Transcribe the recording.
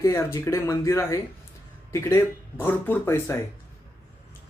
की यार, जिकडे मंदिर आहे तिकडे भरपूर पैसा आहे.